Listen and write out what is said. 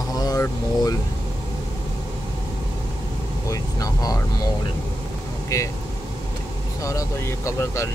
Nahar mall, Nahar mall, okay, सारा तो ये कवर कर।